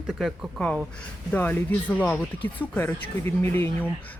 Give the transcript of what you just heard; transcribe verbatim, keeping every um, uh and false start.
Таке як какао. Далі Візлав, такі цукерочки від Millennium.